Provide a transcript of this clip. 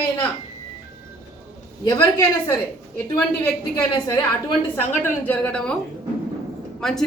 అయినా ఎవరికైనా సరే, ఎటువంటి వ్యక్తికైనా సరే అటువంటి సంఘటనలు జరగడము మంచిది.